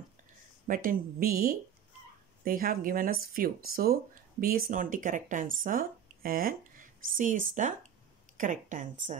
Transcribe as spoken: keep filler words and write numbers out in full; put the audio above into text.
But in B, they have given us few. So B is not the correct answer and C is the correct answer.